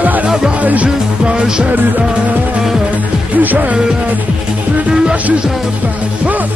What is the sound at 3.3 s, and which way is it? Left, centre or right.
Music, right.